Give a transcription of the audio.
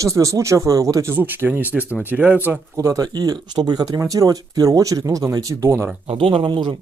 Большинстве случаев вот эти зубчики, они, естественно, теряются куда-то, и чтобы их отремонтировать, в первую очередь нужно найти донора. А донор нам нужен.